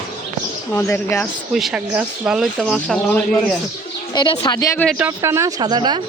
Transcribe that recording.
আমাদের গাছ পুঁই শাক গাছ ভালোই তো মাশাআল্লাহ অনেক বড় হয়েছে। এটা সাদিয়া গো টপটা না সাদাটা?